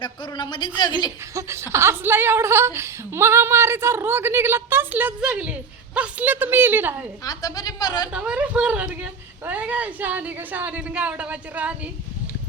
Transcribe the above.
करोनामध्ये जगले. असला एवढा महामारीचा रोग निघाला, तसल्याच जगले, तसल्यात मेली नाही. आता बरे मरण. आता बरे मरण गे. होय काय शहाणी का शहाणी गावडावाची राणी.